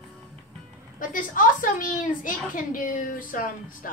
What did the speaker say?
But this also means it can do some stuff.